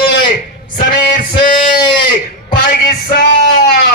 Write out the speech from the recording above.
Sameer Shaikh Pakistan.